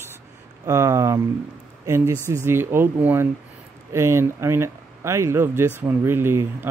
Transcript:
And this is the old one, and I mean, I love this one really.